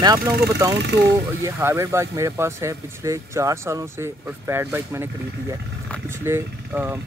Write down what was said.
मैं आप लोगों को बताऊं तो ये हाईब्रिड बाइक मेरे पास है पिछले 4 सालों से और फैट बाइक मैंने ख़रीदी है पिछले।